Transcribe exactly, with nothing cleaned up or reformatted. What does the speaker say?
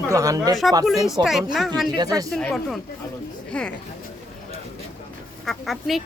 কিন্তু hundred percent সবগুলো স্টাইপ না? Hundred percent cotton. হ্যাঁ, আ- আপনি।